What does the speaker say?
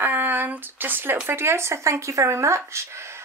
And just a little video, so thank you very much.